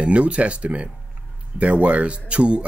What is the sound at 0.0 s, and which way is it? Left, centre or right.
Speech, right.